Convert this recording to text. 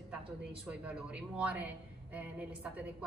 Dei suoi valori. Muore nell'estate del